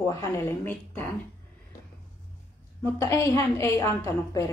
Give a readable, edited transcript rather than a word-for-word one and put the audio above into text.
Hänelle mitään. Mutta ei, hän ei antanut periksi.